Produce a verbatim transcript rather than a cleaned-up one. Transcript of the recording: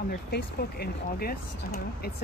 On their Facebook in August. Uh-huh. It